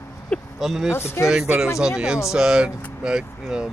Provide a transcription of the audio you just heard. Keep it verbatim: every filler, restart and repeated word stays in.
Underneath the thing, but it was on the inside, like, you know.